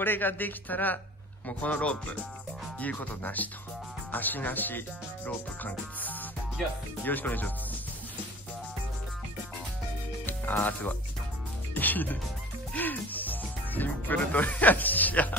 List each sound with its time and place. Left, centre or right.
0.0 s speech: left
10.2 s speech: left
11.7 s music: left